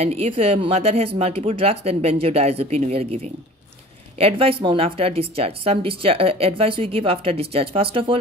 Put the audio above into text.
And if mother has multiple drugs, then benzodiazepine we are giving. Advice mom after discharge. Some advice we give after discharge. First of all,